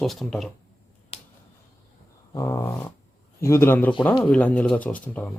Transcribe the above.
చూస్తుంటారు. యూదులందరూ కూడా వీళ్ళు అన్యులుగా చూస్తుంటారు.